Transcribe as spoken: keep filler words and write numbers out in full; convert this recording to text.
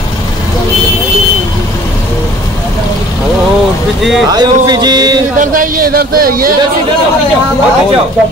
ओ उर्फी जी, हाय उर्फी जी, इधर से आइए, इधर से ये। इधर से, इधर से, पीछे।